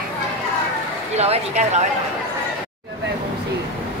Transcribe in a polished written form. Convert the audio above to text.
二樓嘅，而家二樓嘅。咩公司？